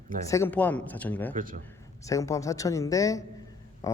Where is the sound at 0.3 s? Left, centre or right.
Centre.